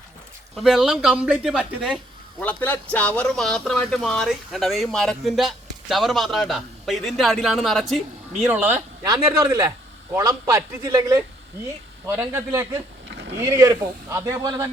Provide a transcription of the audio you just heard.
അപ്പൊ വെള്ളം കംപ്ലീറ്റ് പറ്റുന്നേ കുളത്തിലെ ചവറ് മാത്രമായിട്ട് മാറി കണ്ടോ, ഈ മരത്തിന്റെ ചവറ് മാത്രമായിട്ടാ. അപ്പൊ ഇതിന്റെ അടിയിലാണ് നിറച്ച് മീനുള്ളത്. ഞാൻ നേരത്തെ പറഞ്ഞില്ലേ, കുളം പറ്റിച്ചില്ലെങ്കിൽ ഈ തുരങ്കത്തിലേക്ക് മീൻ കയറിപ്പോവും. അതേപോലെ തന്നെ.